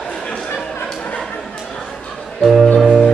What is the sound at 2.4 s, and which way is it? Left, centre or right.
Music, centre.